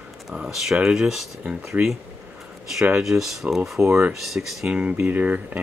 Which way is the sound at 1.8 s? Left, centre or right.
Right.